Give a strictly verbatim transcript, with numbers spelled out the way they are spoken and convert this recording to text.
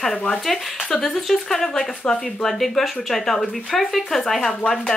Kind of wanted. So this is just kind of like a fluffy blending brush, which I thought would be perfect because I have one that